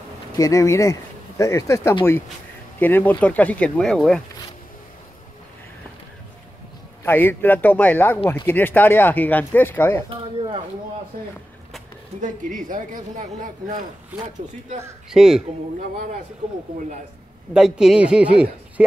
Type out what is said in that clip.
Tiene, mire, esta está muy, tiene el motor casi que nuevo, Ahí la toma del agua, tiene esta área gigantesca, vea. Esta área uno hace un daiquiri, ¿sabe qué es una chocita? Sí. Como una vara, así como en las... Daiquiri, sí, sí. Sí,